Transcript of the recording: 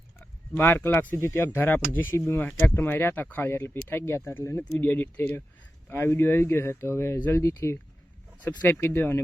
12 કલાક સુધી તો એક ધારા આપણે જેસીબીમાં ટ્રેક્ટરમાં રહ્યા હતા ખાલી, એટલે પછી થાકી ગયા હતા, એટલે નથી વિડીયો એડિટ થઈ રહ્યો. તો આ વિડીયો આવી ગયો છે, તો હવે જલ્દીથી સબસ્ક્રાઈબ કરી દો અને.